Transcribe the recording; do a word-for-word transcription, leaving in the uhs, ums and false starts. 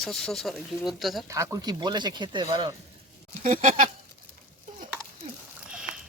সর সর সর, একটু রোদটা স্যার। ঠাকুর কি বলেছে খেতে বারণ।